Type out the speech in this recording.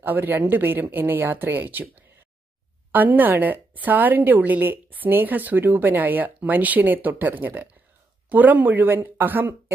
അവർ രണ്ടുപേരും എന്നെ യാത്രയയച്ചു. അന്നാണ് സാറിന്റെ ഉള്ളിലെ സ്നേഹസ്വരൂപനായ മനുഷ്യനെ തൊട്ടറിഞ്ഞത്. പുറം മുഴുവൻ അഹം.